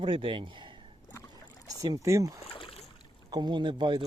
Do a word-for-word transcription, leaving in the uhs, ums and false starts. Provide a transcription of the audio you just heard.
Добрий день всім тим, кому не байдуже.